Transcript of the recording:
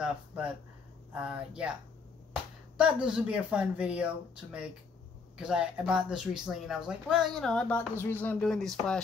But yeah, thought this would be a fun video to make because I bought this recently and I was like, well, you know, I bought this recently. I'm doing these flash.